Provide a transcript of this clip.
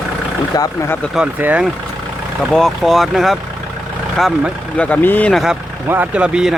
หูจับนะครับสะท้อนแสง กระบอกฟอร์ดนะครับ ข้ามแล้วก็มีนะครับ หัวอัดจระบีนะ